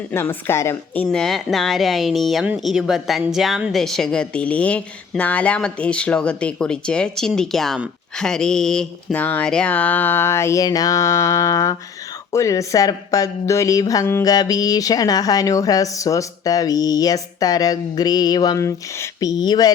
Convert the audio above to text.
നമസ്കാരം. ഇന്ന് നാരായണീയം 25-ാം ദശകത്തിലെ നാലാമത്തെ ശ്ലോകത്തെക്കുറിച്ച് ചിന്തിക്കാം. ഹരേ നാരായണ. ഉത്സർപ്പദ്വലിഭംഗഭീഷണഹനുഹ്രസ്വസ്തവീയസ്തരഗ്രീവം.